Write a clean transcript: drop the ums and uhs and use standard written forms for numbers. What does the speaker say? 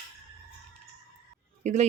இதில்.